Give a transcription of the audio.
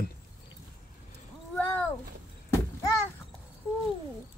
Whoa, that's cool.